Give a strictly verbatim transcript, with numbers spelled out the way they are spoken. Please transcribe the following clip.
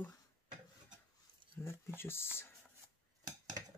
Let me just.